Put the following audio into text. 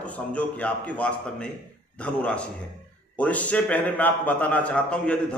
तो समझो कि आपकी वास्तव में धनु राशि है। और इससे पहले मैं आपको बताना चाहता हूं, यदि